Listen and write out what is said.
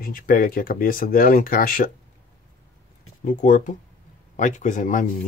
A gente pega aqui a cabeça dela, encaixa no corpo. Olha que coisa mais.